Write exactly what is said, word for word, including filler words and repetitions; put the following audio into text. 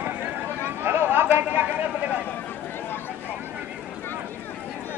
Hello, आप बैठ के।